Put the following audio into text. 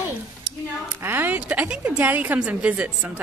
I think the daddy comes and visits sometimes.